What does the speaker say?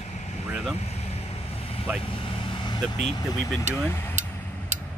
Rhythm, like the beat that we've been doing.